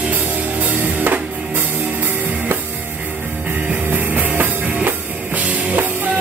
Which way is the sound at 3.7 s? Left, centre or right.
Right.